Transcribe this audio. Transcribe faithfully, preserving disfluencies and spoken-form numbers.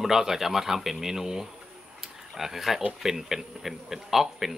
เราก็จะมาทำเป็นเมนู อ่าคล้ายๆอบเป็นเป็นเป็นเป็นออกเป็น